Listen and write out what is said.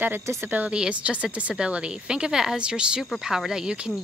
That a disability is just a disability. Think of it as your superpower that you can